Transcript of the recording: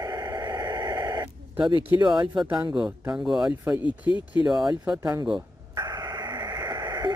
Tabii Kilo Alfa Tango. Tango Alfa 2 Kilo Alfa Tango.